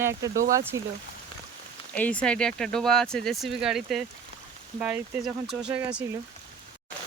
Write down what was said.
একটা ডোবা ছিল, এই সাইডে একটা ডোবা আছে। জেসিবি গাড়িতে বাড়িতে যখন চষে গেছিল।